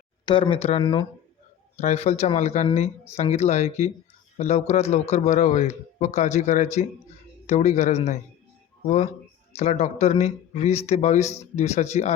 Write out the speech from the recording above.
तर मित्रांनो, रायफलच्या मालकांनी सांगितलं आहे की लवकरात लवकर बरं होईल व काळजी करायची तेवढी गरज नाही व त्याला डॉक्टरनी 20 ते 22 दिवसाची.